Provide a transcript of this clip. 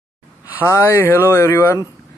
Hi, hello everyone.